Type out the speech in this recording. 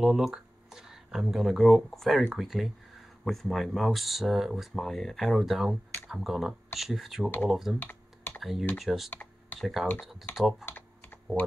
Look. I'm gonna go very quickly with my mouse, with my arrow down. I'm gonna shift through all of them, and you just check out at the top what.